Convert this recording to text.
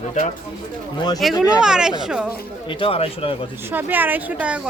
এটা 900 থেকে এগুলো 1000 টাকা। 250। এটাও 250 টাকা গজ। সবই 250 টাকা।